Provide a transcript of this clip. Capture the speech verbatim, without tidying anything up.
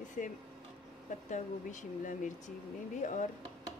इसे पत्ता गोभी, शिमला मिर्ची में भी और।